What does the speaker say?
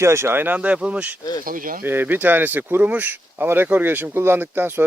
İki aşı aynı anda yapılmış. Evet. Tabii canım. Bir tanesi kurumuş ama rekor gelişim kullandıktan sonra.